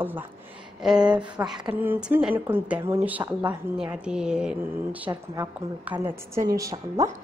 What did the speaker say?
الله. فكنتمنى انكم تدعموني ان شاء الله مني غادي نشارك معكم القناة الثانية ان شاء الله.